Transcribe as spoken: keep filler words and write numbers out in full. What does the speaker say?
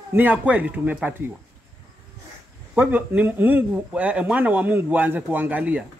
Ni ya kweli tumepatiwa. Kwa hivyo ni Mungu, eh, mwana wa Mungu aanze kuangalia.